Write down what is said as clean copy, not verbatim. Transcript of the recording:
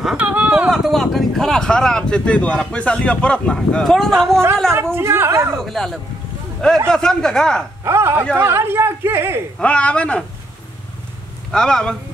पौआ तौआ कनी खराब खराब छै ताहि दुआरे पैसा लिअ पड़त ना अहाँके। छोड़ू ना, हम ओना लए लेबै, उठियो के लोक लए लेबै। ए दसन काका। हां कहलियै की? हां आबे ना, आबे आबे।